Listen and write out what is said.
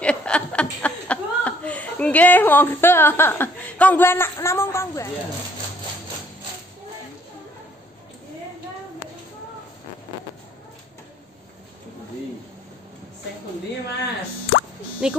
Nggih, monggo. Kongguan namung kongguan. Sing pundi, Mas? Niku.